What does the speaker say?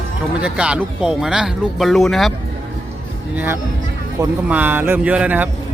ชมบรรยากาศลูกโป่งอะนะลูกบอลลูนนะครับ นี่นะครับ คนก็มาเริ่มเยอะแล้วนะครับ